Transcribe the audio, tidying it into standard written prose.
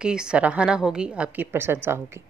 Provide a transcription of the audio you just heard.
सराहना होगी, आपकी प्रशंसा होगी।